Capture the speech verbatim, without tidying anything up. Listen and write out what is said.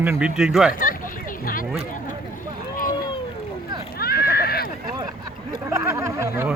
นั่นบินจริงด้วย โอ้ย โอ้ย